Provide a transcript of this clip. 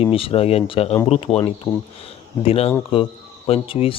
मिश्रा यांच्या अमृतवाणीतून दिनांक 25.